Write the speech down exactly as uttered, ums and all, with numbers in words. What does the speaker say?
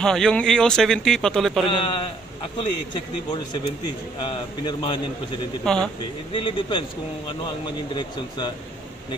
Ha, yung E O seventy, patuloy pa rin yun. Uh, actually, Executive Order seventy, uh, pinirmahan niya ng Presidente Duterte. It really depends kung ano ang maging direction sa.